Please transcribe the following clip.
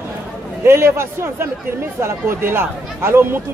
Élévation ya Nzambe telema ezalaka au-delà. Alors mutu.